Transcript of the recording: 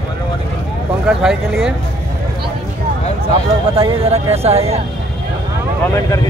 पंकज भाई के लिए। आप लोग बताइए ज़रा कैसा है ये, कमेंट करके।